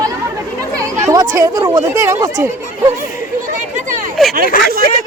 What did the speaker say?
তোমার ছেলে তো রোদেতে এরকম করছে।